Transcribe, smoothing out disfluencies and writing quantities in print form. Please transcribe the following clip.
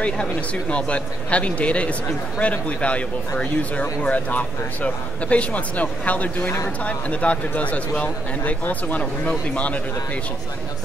Great having a suit and all, but having data is incredibly valuable for a user or a doctor. So the patient wants to know how they're doing over time, and the doctor does as well, and they also want to remotely monitor the patient.